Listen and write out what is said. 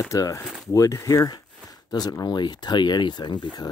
The wood here doesn't really tell you anything because